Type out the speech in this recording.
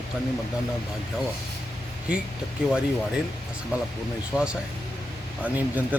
लोकांनी मतदानात भाग घ्यावा, ही टक्केवारी वाढेल असा मला पूर्ण विश्वास आहे आणि जनतेला.